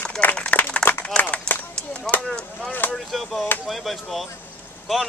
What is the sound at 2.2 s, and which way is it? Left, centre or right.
Speech, centre.